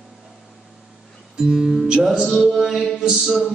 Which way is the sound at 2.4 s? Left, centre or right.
Centre.